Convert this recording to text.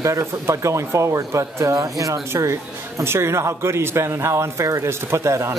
Better, but going forward. But you know, I'm sure you know how good he's been and how unfair it is to put that on.